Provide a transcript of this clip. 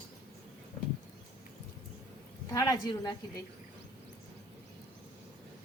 ધાણા જીરું નાખી દઈ.